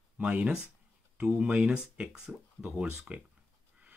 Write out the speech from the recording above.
Minus 2 minus x the whole square.